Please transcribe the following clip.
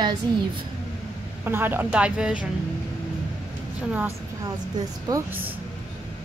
Year's Eve when I had it on diversion. So now has this bus.